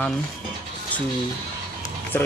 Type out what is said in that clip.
1, 2, 3.